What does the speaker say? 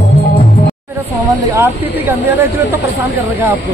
मेरा सामान ले आरती इतनी गंदी है, इतने तो परेशान कर रखा है आपको।